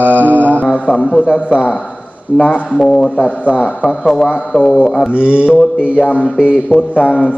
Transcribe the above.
นะสัมพุทธัสสะนะโมตัสสะภะคะวะโตอะ นี้ ทุติยัมปิพุทธัง